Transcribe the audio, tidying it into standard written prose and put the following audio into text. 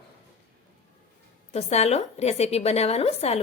તો ચાલો, રેસીપી બનાવવાનું ચાલુ.